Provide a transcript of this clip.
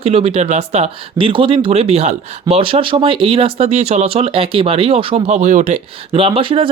Kilometre রাস্তা দীর্ঘদিন ধরে বেহাল। বর্ষার সময় এই রাস্তা দিয়ে চলাচল একেবারেই অসম্ভব হয়ে ওঠে। গ্রামবাসীরা।